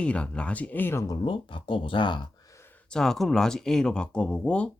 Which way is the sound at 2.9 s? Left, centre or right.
Centre.